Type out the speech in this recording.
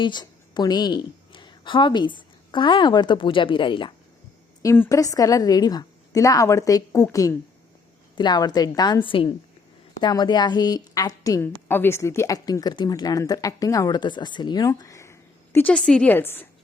Pune. Hobbies काय आवडतं पूजा बिरारीला? Impress करायला रेडी व्हा. तिला आवडते कुकिंग, तिला आवडते डान्सिंग, त्यामध्ये आहे ॲक्टिंग. ऑब्व्हियसली ती ॲक्टिंग करते म्हटल्यानंतर ॲक्टिंग आवडतच असेल. तिच्या सिरियल्स.